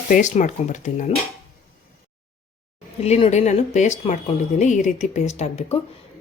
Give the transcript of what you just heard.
Paste ಮಾಡ್ಕೊಂಬರ್ತೀನಿ ನಾನು. ಇಲ್ಲಿ ನೋಡಿ, ನಾನು ಪೇಸ್ಟ್ ಮಾಡ್ಕೊಂಡಿದ್ದೀನಿ. ಈ ರೀತಿ ಪೇಸ್ಟ್ ಆಗಬೇಕು.